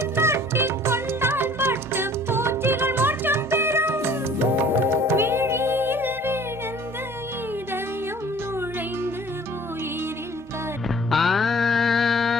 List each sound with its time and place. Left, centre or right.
0.0 s music: right
11.1 s music: centre